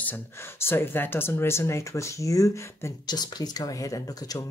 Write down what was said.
So if that doesn't resonate with you, then just please go ahead and look at your